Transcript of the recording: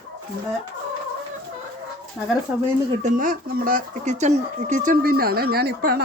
നമ്മുടെ നഗരസഭയിൽ നിന്ന് കിട്ടുന്ന നമ്മുടെ കിച്ചൺ ബിന്നാണ്. ഞാൻ ഇപ്പോഴാണ്.